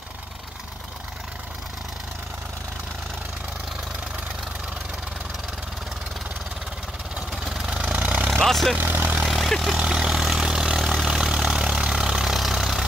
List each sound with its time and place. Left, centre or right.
7.4 s vehicle: centre
7.7 s engine: right
8.3 s vehicle: centre
8.7 s vehicle: right
9.3 s vehicle: centre
9.8 s vehicle: centre